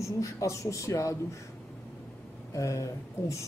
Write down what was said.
os associados